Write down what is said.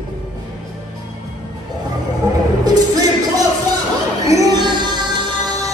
Extreme close up!